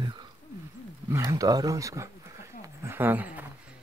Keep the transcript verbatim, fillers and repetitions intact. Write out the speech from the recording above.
मैं उतार रहा हूँ इसको। हाँ।